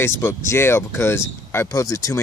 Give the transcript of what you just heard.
Facebook jail because I posted too many.